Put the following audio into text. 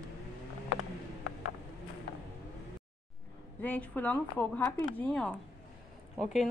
Gente, fui lá no fogo rapidinho, ó. Coloquei.